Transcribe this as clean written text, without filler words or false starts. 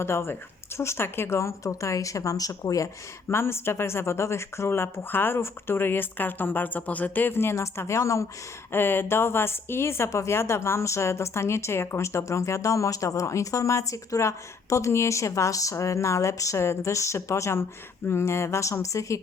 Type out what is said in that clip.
Zawodowych. Cóż takiego tutaj się Wam szykuje? Mamy w sprawach zawodowych Króla Pucharów, który jest kartą bardzo pozytywnie nastawioną do Was i zapowiada Wam, że dostaniecie jakąś dobrą wiadomość, dobrą informację, która podniesie Was na lepszy, wyższy poziom Waszą psychikę.